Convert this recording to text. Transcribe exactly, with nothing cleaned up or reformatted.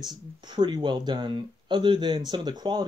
It's pretty well done, other than some of the quality.